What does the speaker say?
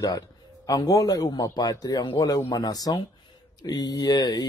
Angola é uma pátria, Angola é uma nação e